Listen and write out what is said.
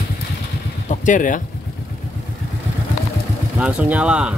Tokcer ya. Langsung nyala.